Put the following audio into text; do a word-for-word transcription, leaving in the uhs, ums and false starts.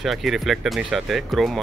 છે આખી રિફ્લેક્ટરની સાથે ક્રોમ.